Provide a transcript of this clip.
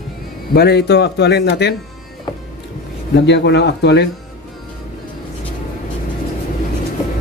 Bale, ito actual length natin. Lagyan ko ng actual length.